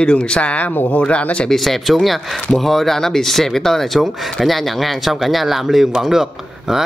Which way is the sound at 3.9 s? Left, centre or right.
Centre.